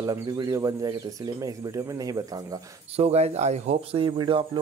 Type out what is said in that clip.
लंबी वीडियो बन जाएगी, तो इसलिए मैं इस वीडियो में नहीं बताऊंगा। So guys I hope so ये वीडियो आप लोग।